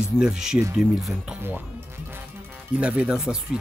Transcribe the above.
19 juillet 2023. Il avait dans sa suite